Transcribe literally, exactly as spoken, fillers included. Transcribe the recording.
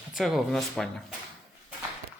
Це головна спальня.